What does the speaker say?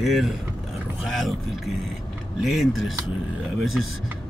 Arrojado, que el que le entres, a veces.